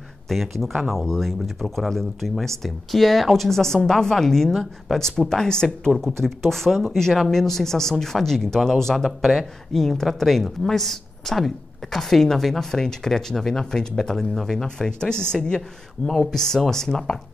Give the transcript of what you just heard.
Tem aqui no canal, lembra de procurar Leandro Twin mais tema. Que é a utilização da valina para disputar receptor com o triptofano e gerar menos sensação de fadiga. Então ela é usada pré e intratreino. Mas, sabe, cafeína vem na frente, creatina vem na frente, beta-alanina vem na frente. Então esse seria uma opção assim lá para